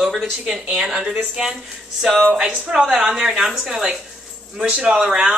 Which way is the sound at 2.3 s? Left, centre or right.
Centre.